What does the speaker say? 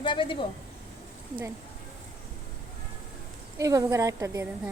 এভাবে দিব। দেন, এইভাবে করে আরেকটা দিয়ে দেন। হ্যাঁ।